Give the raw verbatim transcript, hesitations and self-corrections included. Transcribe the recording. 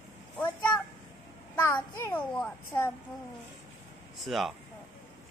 我叫保证我车不。是啊。